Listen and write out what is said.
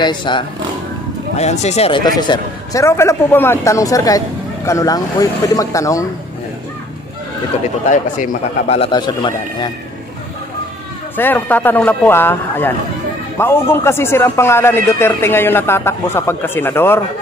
Guys ha. Ayan si sir, ito si sir. Sir, okay lang po ba magtanong sir kahit ano lang? Pwede magtanong. Ayan. Dito tayo kasi makakabala tayo sa dumadaan. Ayan. Sir, tatanong na po ah. Ayan. Maugong kasi sir ang pangalan ni Duterte ngayon na tatakbo sa pagkasenador.